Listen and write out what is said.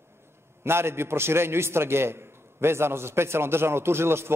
Naredbi o proširenju istrage vezano za specijalno državno tužilaštvo.